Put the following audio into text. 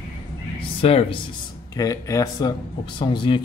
Services, que é essa opçãozinha aqui.